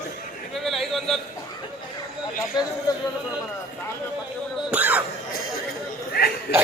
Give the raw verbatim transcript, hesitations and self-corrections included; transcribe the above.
ఇరవై వేల ఐదు వందలు.